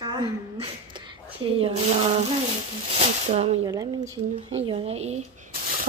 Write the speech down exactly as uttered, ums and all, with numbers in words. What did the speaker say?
Thì giờ là tôi mà giờ lấy mình xin hay giờ lấy.